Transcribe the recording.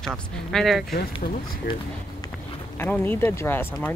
All right, Eric. Dress for looks here. I don't need the dress. I'm already.